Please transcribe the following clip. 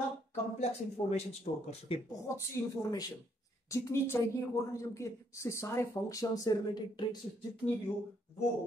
Complex information store कर सके, बहुत सी इंफॉर्मेशन जितनी चाहिए ऑर्गेनिज्म के से सारे फंक्शन से रिलेटेड ट्रेट्स जितनी भी हो वो।